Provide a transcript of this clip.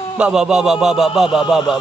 بابا بابا بابا بابا بابا.